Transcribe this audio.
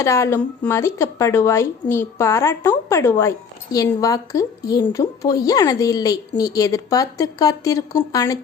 அனைவராலும் மதிக்கப்படுவாய், நீ பாராட்டும் படுவாய். என் வாக்கு என்றும் பொய்யானது இல்லை. நீ எதிர்பார்த்து காத்திருக்கும் அனைத்து.